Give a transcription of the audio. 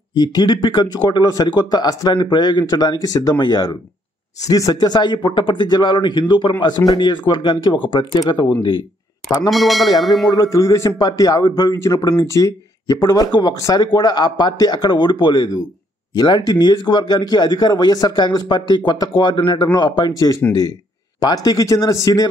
ఈ టీడీపీ కంచుకోటలో సరికొత్త అస్త్రాన్ని ప్రయోగించడానికి సిద్ధమయ్యారు. శ్రీ సత్యసాయి పుట్టపర్తి జిల్లాలోని హిందూపురం అసెంబ్లీ నియోజకవర్గానికి ఒక ప్రత్యేకత ఉంది. 1983లో తెలుగుదేశం పార్టీ ఆవిర్భవించినప్పటి నుంచి ఇప్పటి వరకు ఒకసారి కూడా ఆ పార్టీ అక్కడ ఓడిపోలేదు. ఇలాంటి నియోజకవర్గానికి అధికార వైఎస్ఆర్ కాంగ్రెస్ పార్టీ కొత్త కోఆర్డినేటర్ను అపాయింట్ చేసింది. పార్టీకి చెందిన సీనియర్